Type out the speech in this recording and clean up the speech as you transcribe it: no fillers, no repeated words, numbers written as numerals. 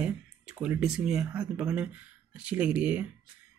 Quality से मुझे हाथ में पकड़ने में अच्छी लग रही है।